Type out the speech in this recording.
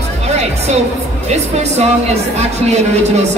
Alright, so this first song is actually an original song.